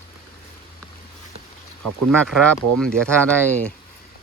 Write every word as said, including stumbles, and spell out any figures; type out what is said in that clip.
ขอบคุณมากครับผม เดี๋ยวถ้าได้